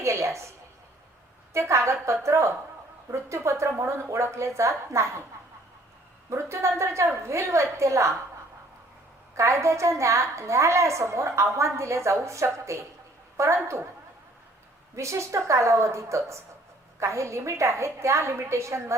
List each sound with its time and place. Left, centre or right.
0.0 s a sound: right
1.5 s a woman's voice: right
6.3 s a woman's voice: right
9.3 s a woman's voice: right
14.9 s a woman's voice: right